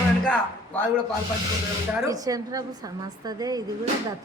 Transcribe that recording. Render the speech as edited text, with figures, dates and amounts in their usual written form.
కనుక వారు కూడా పాలు పంచుకుంటూ ఉంటారు. కిషన్ ప్రభు సంస్థదే ఇది కూడా.